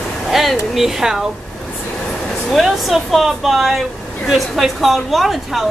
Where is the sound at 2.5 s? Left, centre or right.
Centre.